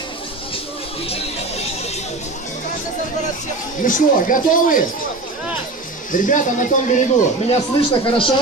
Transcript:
Ну что, готовы? Ребята на том берегу, меня слышно хорошо?